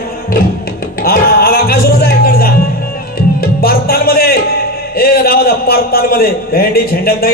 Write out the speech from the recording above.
हा हा बकासुरच आहे इकडचा. परतांमध्ये ए दादा, परतांमध्ये भेंडी झेंड्यात नाही.